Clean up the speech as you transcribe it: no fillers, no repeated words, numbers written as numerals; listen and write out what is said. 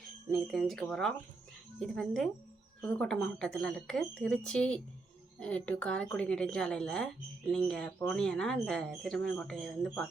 இன்றைக்கி தெரிஞ்சுக்க போகிறோம். இது வந்து புதுக்கோட்டை மாவட்டத்தில் இருக்குது. திருச்சி டு காரைக்குடி நெடுஞ்சாலையில் நீங்கள் போனீங்கன்னா இந்த திருமயங்கோட்டையை வந்து பார்க்கலாம்.